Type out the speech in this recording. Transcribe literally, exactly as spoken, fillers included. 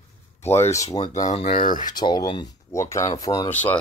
Place, went down there, told them what kind of furnace I